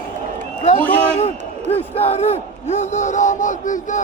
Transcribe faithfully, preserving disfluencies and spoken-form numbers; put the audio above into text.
Bugün Fetönün pisleri yıldıramaz bizleri.